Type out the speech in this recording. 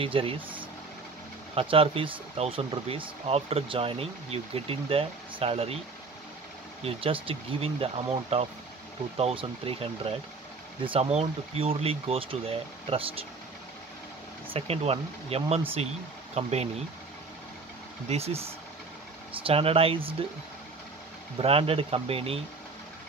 Procedure is HR fees 1000 rupees. After joining, you get in the salary. You just give in the amount of 2300. This amount purely goes to the trust. Second one, MNC company. This is standardized branded company.